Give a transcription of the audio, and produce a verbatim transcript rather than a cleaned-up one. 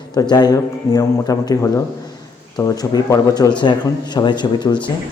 তো যাই হোক, নিয়ম মোটামুটি হলো। তো ছবির পর্ব চলছে এখন, সবাই ছবি তুলছে।